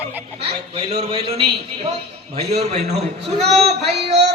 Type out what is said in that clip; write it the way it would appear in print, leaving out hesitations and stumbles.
बैलोर Balor नहीं, भाई और बहनों। सुनो भाई और।